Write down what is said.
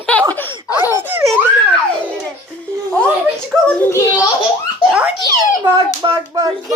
Anneciğim, ellere bak, ellere. Oh, bu çikolata diyor. Anneciğim, bak bak bak.